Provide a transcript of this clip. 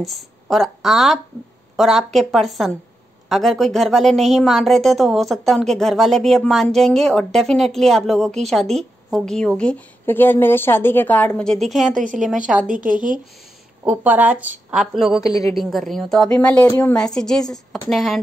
और आप और आपके पर्सन, अगर कोई घर वाले नहीं मान रहे थे तो हो सकता है उनके घर वाले भी अब मान जाएंगे और डेफिनेटली आप लोगों की शादी होगी होगी, क्योंकि आज मेरे शादी के कार्ड मुझे दिखे हैं तो इसलिए मैं शादी के ही ऊपर आज आप लोगों के लिए रीडिंग कर रही हूँ। तो अभी मैं ले रही हूँ मैसेजेस अपने हैंड।